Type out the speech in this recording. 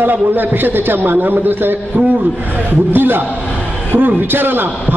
बोलण्यापेक्षा त्याच्या मनामध्ये असलेल्या क्रूर बुद्धीला, क्रूर विचारांना.